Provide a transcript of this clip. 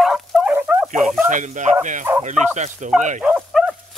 Good, he's heading back now, or at least that's the way.